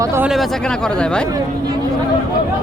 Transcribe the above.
কত হলে বেচা কেনা করা যায় ভাই?